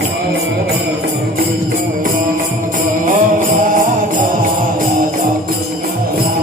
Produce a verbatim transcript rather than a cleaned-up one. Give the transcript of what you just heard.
Radha.